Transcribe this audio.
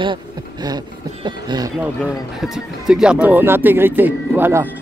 Tu gardes ton intégrité, voilà.